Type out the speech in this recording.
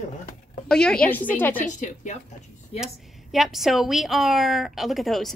Oh, you're, yeah, she's a Dutchie. Dutch too. Yep. Dutchies. Yes. Yep. So we are, oh, look at those.